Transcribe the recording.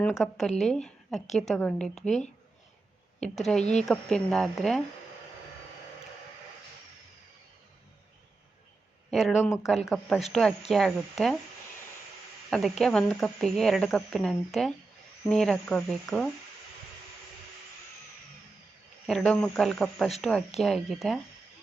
ಸಣ್ಣ ಕಪ್ಪಲ್ಲಿ ಅಕ್ಕಿ ತಗೊಂಡಿದ್ವಿ. ಈ ಕಪ್ಪಿಂದಾದರೆ 2.75 ಕಪ್ಪಷ್ಟು ಅಕ್ಕಿ ಆಗುತ್ತೆ. ಅದಕ್ಕೆ ಒಂದು ಕಪ್ಪಿಗೆ 2 ಕಪ್ಪಿನಂತೆ ನೀರು ಹಾಕ್ಕೋಬೇಕು. 2.75 ಕಪ್ಪಷ್ಟು ಅಕ್ಕಿ ಆಗಿದೆ.